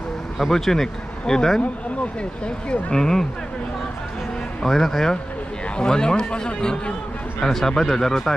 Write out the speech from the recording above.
How about you, Nick? You done? I'm okay, thank you. Okay lang kayo? One more? Thank you. Ano, Sabado, laro tayo.